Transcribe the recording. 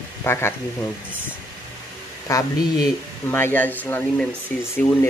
Pa 90. Pa bliye maryaj lan li menm se 09.